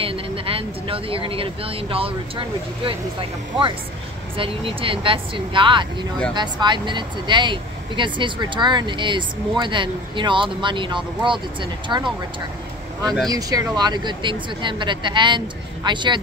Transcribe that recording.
And in the end, know that you're going to get $1 billion return, would you do it? And he's like, of course. He said, you need to invest in God, invest 5 minutes a day, because his return is more than all the money in all the world. It's an eternal return. You shared a lot of good things with him, but at the end, I shared